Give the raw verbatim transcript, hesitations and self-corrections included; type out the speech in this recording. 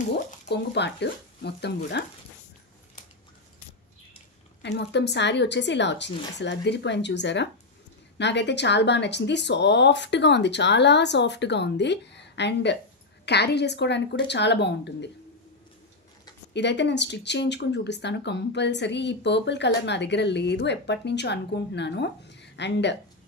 కొంగు పార్ట్ మొత్తం కూడా. అండ్ మొత్తం శారీ వచ్చేసి ఇలా వచ్చింది. అసలు అదిరిపోయింది చూసారా, నాకైతే చాలా బాగా నచ్చింది. సాఫ్ట్గా ఉంది, చాలా సాఫ్ట్గా ఉంది. అండ్ క్యారీ చేసుకోవడానికి కూడా చాలా బాగుంటుంది. ఇదైతే నేను స్టిచ్ చేయించుకుని చూపిస్తాను కంపల్సరీ. ఈ పర్పుల్ కలర్ నా దగ్గర లేదు, ఎప్పటి నుంచో అనుకుంటున్నాను. అండ్.